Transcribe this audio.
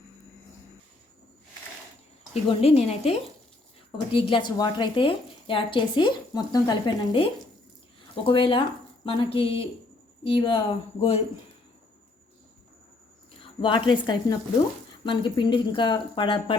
ఇగోండి, నేనైతే ఒక tea glass water అయితే యాడ్ చేసి మొత్తం కలిపానండి. ఒకవేళ మనకి ఈ వాటర్ వేసి కలిపినప్పుడు మనకి పిండి ఇంకా.